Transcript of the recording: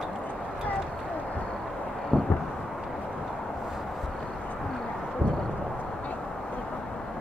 こっちこっち。はい。